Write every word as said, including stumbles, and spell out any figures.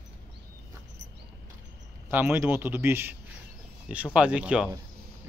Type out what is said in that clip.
Tamanho do motor do bicho. Deixa eu fazer aqui, ó.